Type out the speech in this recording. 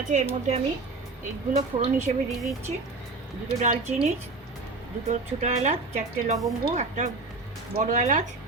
এর মধ্যে আমি এইগুলো ফোড়ন হিসেবে দিয়ে দিচ্ছি। দুটো ডালচিনি, দুটো ছোটো এলাচ, চারটে লবঙ্গ, একটা বড় এলাচ।